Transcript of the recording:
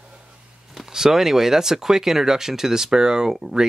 So anyway, that's a quick introduction to the Sparrow.